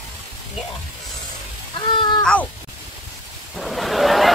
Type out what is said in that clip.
Au.